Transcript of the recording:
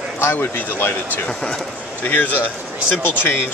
I would be delighted to. So here's a simple change.